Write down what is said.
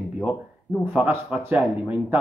Non farà sfracelli, ma intanto.